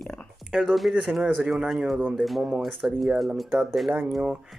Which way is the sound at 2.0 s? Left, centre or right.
Right.